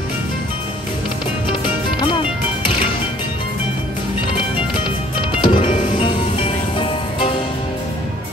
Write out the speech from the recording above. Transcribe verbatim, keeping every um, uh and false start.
Come on.